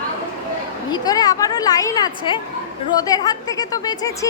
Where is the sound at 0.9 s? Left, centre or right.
Centre.